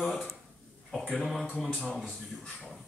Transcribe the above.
Auch gerne mal einen Kommentar unter das Video schreiben.